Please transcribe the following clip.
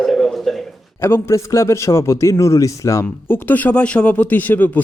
ব্যবস্থা নেবেন। এবং প্রেস ক্লাবের সভাপতি নুরুল ইসলাম। উক্ত সভায় সভাপতি হিসেবে।